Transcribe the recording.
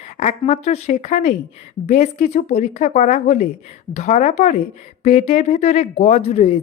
একমাত্র সেখানেই বেশ কিছু পরীক্ষা করা হলে ধরা পড়ে পেটের ভেতরে গজ রয়েছে।